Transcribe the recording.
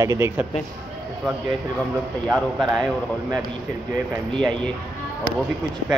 आगे देख सकते हैं इस वक्त जो है सिर्फ हम लोग तैयार होकर आए और हॉल में अभी सिर्फ जो है फैमिली I है और वो भी कुछ।